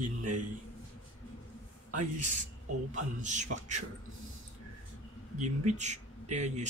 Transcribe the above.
In a ice open structure in which there is.